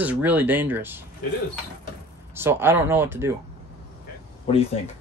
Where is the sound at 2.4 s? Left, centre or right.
Centre.